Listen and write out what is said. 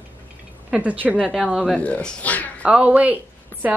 I have to trim that down a little bit. Yes. Oh, wait.